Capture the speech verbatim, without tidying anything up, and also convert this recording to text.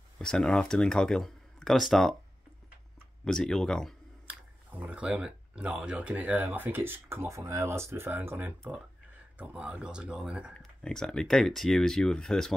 With centre half Dylan Coghill. Got to start. Was it your goal? I'm going to claim it. No, I'm joking. It, um, I think it's come off one of their lads, to be fair, and gone in, but don't matter, goal's a goal, innit? Exactly. Gave it to you as you were the first one.